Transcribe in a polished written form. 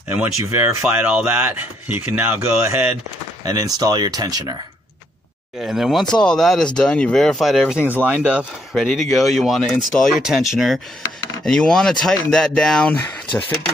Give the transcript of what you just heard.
And once you've verified all that, you can now go ahead and install your tensioner. And then once all that is done, you verified everything's lined up, ready to go. You want to install your tensioner, and you want to tighten that down to 50